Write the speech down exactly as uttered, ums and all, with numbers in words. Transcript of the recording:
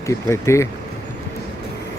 Плити.